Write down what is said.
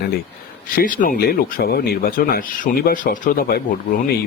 শেষ লগ্নে লোকসভা নির্বাচন আজ শনিবার ষষ্ঠ দফায় ভোট গ্রহণ এই।